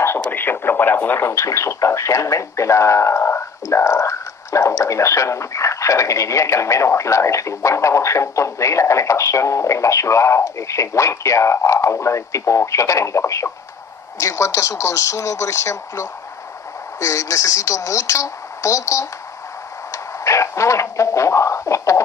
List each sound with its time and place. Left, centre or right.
0.2 s radio: left
1.3 s speech: left
19.9 s a sound: left